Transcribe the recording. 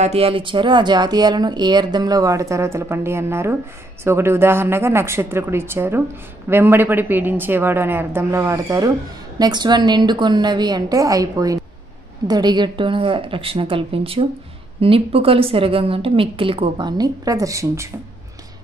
జాతీయాలు ఇచ్చారు. ఆ జాతీయాలను ఏ అర్థంలో వాడతారో తెలపండి అన్నారు. సో ఒకటి ఉదాహరణగా నక్షత్రకుడు ఇచ్చారు, వెంబడిపడి పీడించేవాడు అనే అర్థంలో వాడతారు. నెక్స్ట్ వన్ నిండుకున్నవి అంటే అయిపోయింది. దడిగట్టుగా రక్షణ కల్పించు. నిప్పుకలు సెరగంగా అంటే మిక్కిలి కోపాన్ని ప్రదర్శించడం.